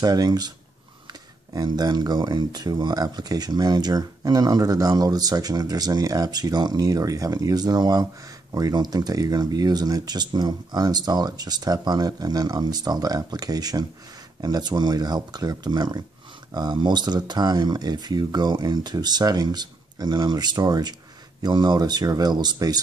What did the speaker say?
Settings, and then go into Application Manager, and then under the downloaded section, if there's any apps you don't need or you haven't used in a while, or you don't think that you're going to be using it, just uninstall it. Just tap on it and then uninstall the application, and that's one way to help clear up the memory. Most of the time, if you go into settings and then under storage, you'll notice your available space.